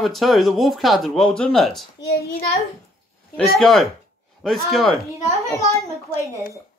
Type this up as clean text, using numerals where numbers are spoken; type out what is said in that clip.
Number 2, the wolf car did well, didn't it? Yeah, you know. Let's go. Let's go. You know who Lightning McQueen is?